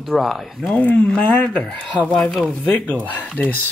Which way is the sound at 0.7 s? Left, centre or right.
Left.